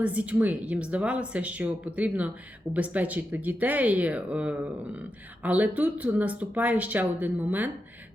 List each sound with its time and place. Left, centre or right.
0.0 s speech: right